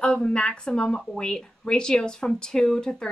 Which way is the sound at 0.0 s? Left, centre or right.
Left.